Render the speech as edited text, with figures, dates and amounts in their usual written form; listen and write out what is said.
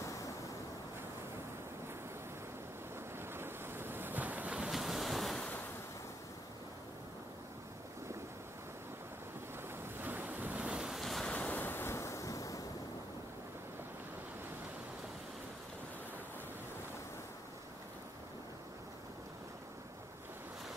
(no speech)